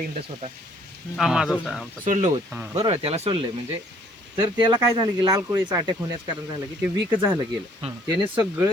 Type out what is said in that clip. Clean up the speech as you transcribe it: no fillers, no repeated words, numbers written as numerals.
Indus होता. हा, माझा होता, आमचा. सोडलं होतं. बरोबर, त्याला सोडलंय म्हणजे तर त्याला काय झालं की लाल कोळीचा अटॅक होण्याचं कारण झालं की ते वीक झालं गेलं. त्याने सगळं.